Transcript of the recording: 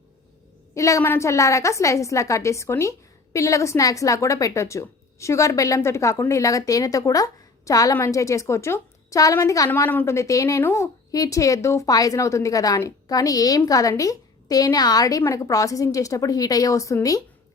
ఇలాగ మనం చల్లారాక స్లైసెస్లా కట్ చేసుకొని పిల్లలకు స్నాక్స్లా కూడా పెట్టొచ్చు. షుగర్ బెల్లంతో కాకుండా ఇలాగ తేనెతో కూడా చాలా మంచిగా చేసుకోవచ్చు. చాలామందికి అనుమానం ఉంటుంది, తేనెను హీట్ చేయొద్దు, పాయిజన్ అవుతుంది కదా అని. కానీ ఏం కాదండి, తేనె ఆల్రెడీ మనకు ప్రాసెసింగ్ చేసేటప్పుడు హీట్ అయ్యే వస్తుంది.